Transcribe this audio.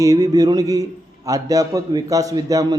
KV Birungi, अध्यापक, विकास विद्या.